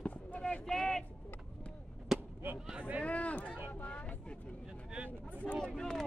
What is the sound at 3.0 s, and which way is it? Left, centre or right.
Speech, left.